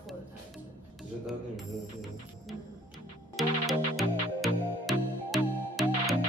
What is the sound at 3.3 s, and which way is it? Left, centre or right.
Music, centre.